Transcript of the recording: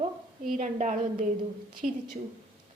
അപ്പോൾ ഈ രണ്ടാളും എന്ത് ചെയ്തു? ചിരിച്ചു.